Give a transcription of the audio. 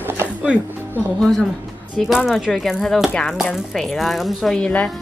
哎，哇，好開心啊！事關我最近喺度減緊肥啦，咁所以呢。